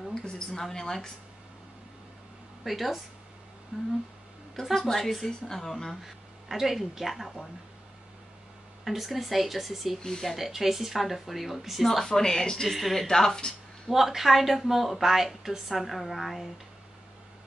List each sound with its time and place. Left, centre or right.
0.1 s a woman's voice: centre
0.7 s a woman's voice: centre
2.6 s a woman's voice: centre
3.7 s speech: centre
4.7 s a woman's voice: centre
6.0 s speech: centre
8.8 s a woman's voice: centre
12.1 s a woman's voice: centre
12.6 s a woman's voice: centre
13.0 s a woman's voice: centre
13.8 s a woman's voice: centre